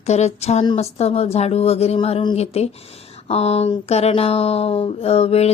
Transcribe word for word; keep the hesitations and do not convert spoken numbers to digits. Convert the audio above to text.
तर छान मस्त झाडू वगैरे मारून घेते, कारण वेळ.